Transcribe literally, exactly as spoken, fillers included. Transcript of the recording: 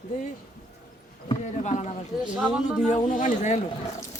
এটা বানানা। উনো দুই উনো পানি যায়।